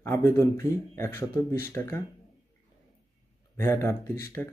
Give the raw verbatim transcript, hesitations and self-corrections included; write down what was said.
আবেদন ফি একশত বিশ টাকা, ভ্যাট আটত্রিশ টাকা।